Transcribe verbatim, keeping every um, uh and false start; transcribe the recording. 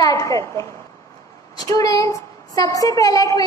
Start करते हैं। Students, सबसे पहला।